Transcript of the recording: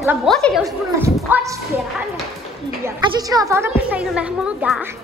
Pelo amor de Deus, Bruna, você pode esperar, minha filha? A gente não volta pra sair no mesmo lugar.